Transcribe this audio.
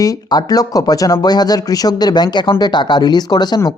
8,95,000 কৃষকদের ব্যাংক অ্যাকাউন্টে টাকা রিলিজ করেছেন।